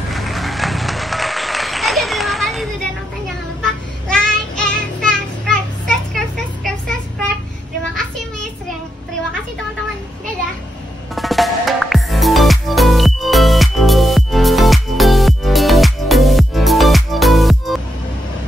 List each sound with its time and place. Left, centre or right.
0.1 s applause: centre
4.1 s child singing: centre
11.1 s music: centre